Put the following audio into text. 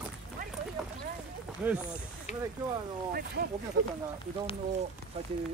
すみません、今日は沖野さんがうどんを炊いて。